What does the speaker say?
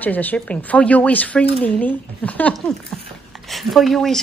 Is the shipping. For you is free, Nini. For you is.